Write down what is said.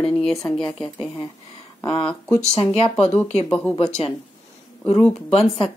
वर्णनीय संज्ञा कहते हैं। कुछ संज्ञा पदों के बहुवचन रूप बन सकते।